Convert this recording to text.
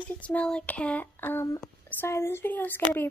It's Melicat. Sorry, this video is gonna be